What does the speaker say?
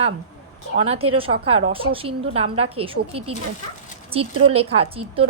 অনাথেরও সখা রসসিন্ধু নাম রাখে সখী চিত্রলেখা। চিত্ত।